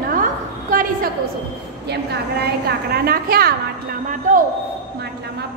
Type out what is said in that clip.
કરી શકો છો. જેમ કાગડાએ કાકડા નાખ્યા માટલામાં, તો માટલામાં.